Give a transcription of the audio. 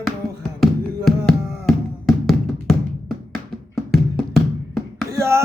Xalila.